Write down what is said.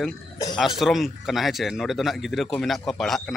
ᱟᱥᱨᱚᱢ ᱠᱟᱱᱟ, ᱦᱮᱸ ᱪᱮ᱾ ᱱᱚᱰᱮ ᱫᱚ ᱱᱟᱦᱟᱜ ᱜᱤᱫᱽᱨᱟᱹ ᱠᱚ ᱢᱮᱱᱟᱜ ᱠᱚᱣᱟ, ᱯᱟᱲᱦᱟᱜ ᱠᱟᱱᱟ᱾